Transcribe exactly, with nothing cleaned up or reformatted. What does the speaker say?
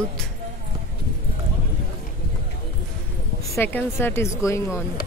Second set is going on.